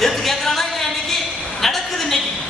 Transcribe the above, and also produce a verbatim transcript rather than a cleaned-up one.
எதிர்த்து கேட்கறானா இல்லையா? இன்னைக்கு நடக்குது இன்னைக்கு.